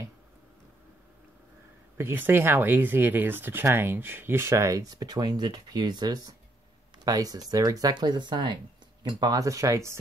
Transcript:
But you see how easy it is to change your shades between the diffusers bases. They're exactly the same. You can buy the shades.